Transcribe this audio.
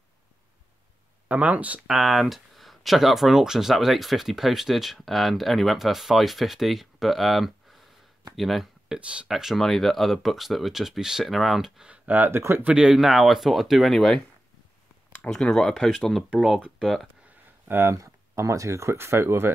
Amounts and chuck it up for an auction. So that was £8.50 postage and only went for £5.50, but you know, it's extra money that other books that would just be sitting around. The quick video now I thought I'd do anyway. I was going to write a post on the blog, but I might take a quick photo of it.